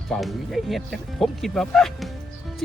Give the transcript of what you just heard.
เฝ้าอยู่ ยายเฮ็ดจั่ง ผมคิดว่า